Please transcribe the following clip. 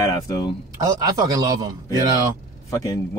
Badass though. I fucking love him, you know. Fucking.